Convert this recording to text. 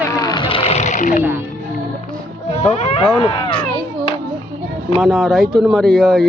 అవును, మన రైతును మరి.